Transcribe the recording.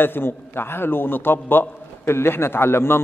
آثمون. تعالوا نطبق اللي إحنا اتعلمناه.